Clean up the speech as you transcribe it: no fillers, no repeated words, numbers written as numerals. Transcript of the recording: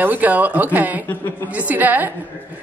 There we go. Okay. You see that?